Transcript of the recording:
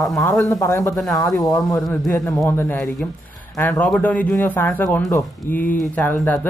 Marvel എന്ന് പറയുമ്പോൾ തന്നെ ആദ്യം ഓർമ്മ വരുന്നത് ഇദ്ദേഹത്തിന്റെ മുഖം തന്നെ ആയിരിക്കും. And Robert Downey junior ഫാൻസൊക്കെ ഉണ്ടോ ഈ ചാനലിന്റെ അകത്ത്?